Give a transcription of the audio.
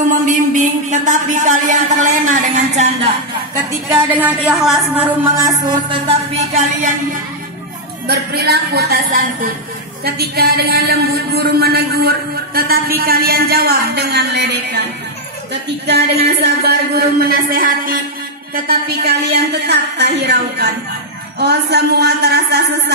Membimbing, tetapi kalian terlena dengan canda. Ketika dengan ikhlas guru mengasuh, tetapi kalian berperilaku tak santun. Ketika dengan lembut guru menegur, tetapi kalian jawab dengan ledekan. Ketika dengan sabar guru menasehati, tetapi kalian tetap tak hiraukan. Oh, semua terasa sesak.